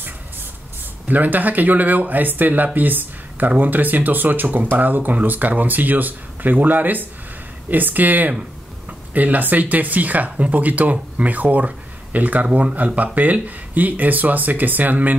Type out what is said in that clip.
La ventaja que yo le veo a este lápiz carbón 308 comparado con los carboncillos regulares es que el aceite fija un poquito mejor el carbón al papel y eso hace que sean